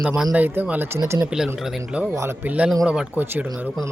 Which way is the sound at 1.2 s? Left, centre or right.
Centre.